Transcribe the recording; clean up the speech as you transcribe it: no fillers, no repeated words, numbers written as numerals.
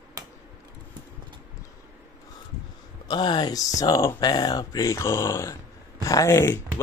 I so very good. Hey.